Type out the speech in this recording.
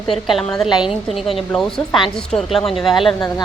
பேர் கிளம்புனது லைனிங் துணி கொஞ்சம் ப்ளவுஸு ஃபேன்சி ஸ்டோருக்குலாம் கொஞ்சம் வேலை இருந்ததுங்க.